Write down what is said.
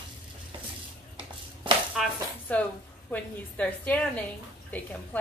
Awesome. So when they're standing, they can play.